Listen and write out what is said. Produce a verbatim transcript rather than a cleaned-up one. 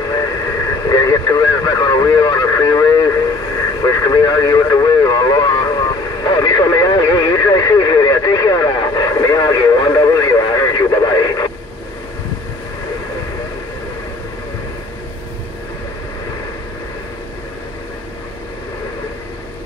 Gotta get two hands back on the wheel on the freeway. Mister Miyagi with the wave, aloha. Oh, Mister Miyagi, you drive safe here there. Take care. Miyagi, one double zero, I heard you. Bye-bye.